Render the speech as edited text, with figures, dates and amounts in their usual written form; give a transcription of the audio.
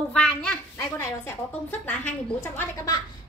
Màu vàng nhá. Đây con này nó sẽ có công suất là 2400W đấy các bạn.